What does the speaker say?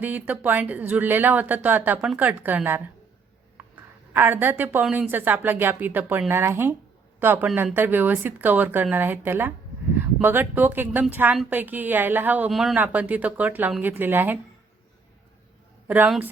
इथं पॉईंट जुळलेला होता, तो आता आपण कट करणार. अर्धा ते पाऊण इंचाचा आपला गॅप इथं पडणार आहे, तो आपण नंतर व्यवस्थित कवर करणार आहे त्याला. बघा, टोक एकदम छानपैकी यायला हवं म्हणून आपण तिथं कट लावून घेतलेले आहेत. राऊंड.